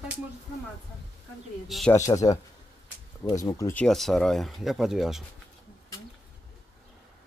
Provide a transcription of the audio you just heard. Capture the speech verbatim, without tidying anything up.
Так может сломаться конкретно. Сейчас, сейчас я возьму ключи от сарая. Я подвяжу.